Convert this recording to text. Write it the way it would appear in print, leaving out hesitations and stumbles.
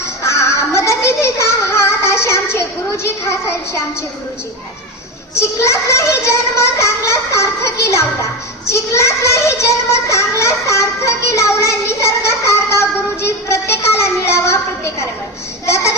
मदतीचा हात असे आमचे गुरुजी खास, असे आमचे गुरुजी खास. चिखलातलाही जन्म चांगला सार्थकी लावला, चिखलातलाही जन्म चांगला सार्थकी लावला. निसर्गासारखा गुरुजी प्रत्येकाला मिळावा, प्रत्येकाला मिळावा. जाता.